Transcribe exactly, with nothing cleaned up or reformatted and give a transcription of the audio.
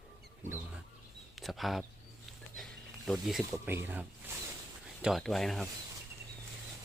ดูนะครับ สภาพ รถ ยี่สิบ กว่าปีนะครับ จอดไว้นะครับ